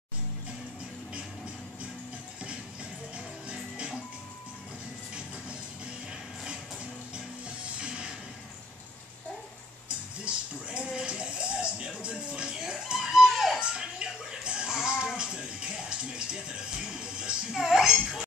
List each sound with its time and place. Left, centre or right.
3.4 s music: right
7.4 s music: right
9.8 s music: right; by 13.6 s centre
13.6 s music: centre
17.6 s a sound: centre